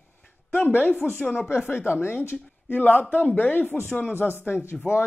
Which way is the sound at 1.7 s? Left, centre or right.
Left.